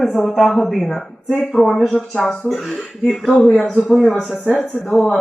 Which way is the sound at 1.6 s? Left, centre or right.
Centre.